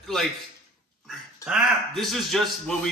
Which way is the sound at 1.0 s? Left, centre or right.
Centre.